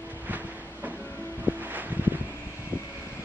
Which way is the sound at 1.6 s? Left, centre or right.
Right.